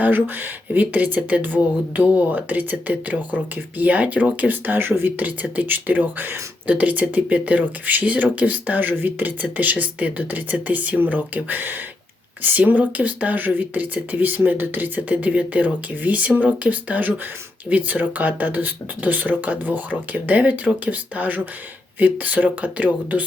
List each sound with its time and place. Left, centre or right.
0.7 s speech: right
5.1 s speech: right